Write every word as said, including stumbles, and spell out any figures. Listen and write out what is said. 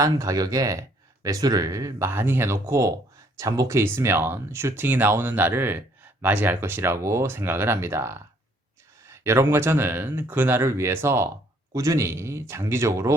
싼 가격에 매수를 많이 해놓고 잠복해 있으면 슈팅이 나오는 날을 맞이할 것이라고 생각을 합니다. 여러분과 저는 그날을 위해서 꾸준히 장기적으로.